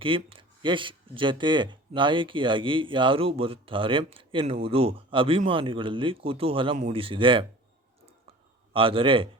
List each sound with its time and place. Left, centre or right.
0.0 s speech: right
8.7 s speech: right